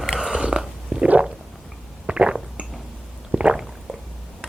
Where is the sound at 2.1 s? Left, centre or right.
Right.